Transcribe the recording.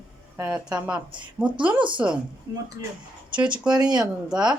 Ha, tamam. Mutlu musun? Mutluyum. Çocukların yanında.